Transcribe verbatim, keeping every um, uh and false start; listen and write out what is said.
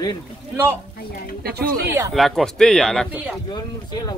No. La costilla. La costilla. La costilla. Yo el murciélago.